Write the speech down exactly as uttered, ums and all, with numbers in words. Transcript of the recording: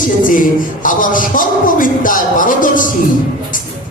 এসেছে, আবার সর্ববিদ্যায় পারদর্শী।